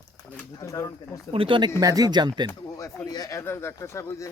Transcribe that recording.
উনি তো অনেক ম্যাজিক জানতেন। ও সরি, ডাক্তার সাহেব ওই যে।